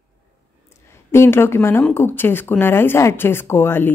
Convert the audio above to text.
దీంట్లోకి మనం కుక్ చేసుకున్న రైస్ యాడ్ చేసుకోవాలి.